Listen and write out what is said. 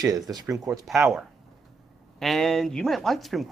The Supreme Court's power. And you might like the Supreme